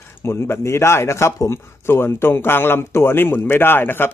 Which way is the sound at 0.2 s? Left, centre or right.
Left.